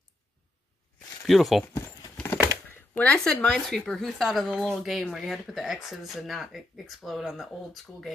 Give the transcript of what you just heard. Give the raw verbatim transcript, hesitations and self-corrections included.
Beautiful. When I said Minesweeper, who thought of the little game where you had to put the X's and not explode on the old school game?